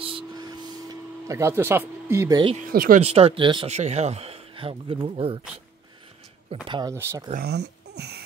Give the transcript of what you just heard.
I got this off eBay. Let's go ahead and start this. I'll show you how good it works. I'm going to power this sucker on.